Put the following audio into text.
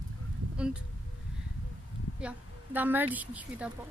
Und ja, da melde ich mich wieder bei